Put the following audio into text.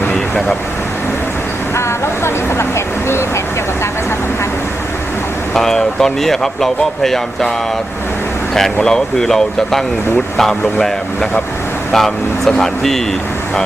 นี้นะครับ แล้วตอนนี้สำหรับแผนมีแผนเกี่ยวกับการประชาสัมพันธ์ ตอนนี้อะครับเราก็พยายามจะ แผนของเราก็คือเราจะตั้งบูธตามโรงแรมนะครับ ตามสถานที่